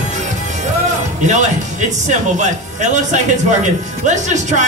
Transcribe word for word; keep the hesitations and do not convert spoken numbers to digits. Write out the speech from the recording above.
You know what? It's simple, but it looks like it's working. Let's just try.